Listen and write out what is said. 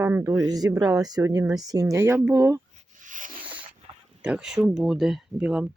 Зібрала сьогодні насіння я було. Так що буде біла.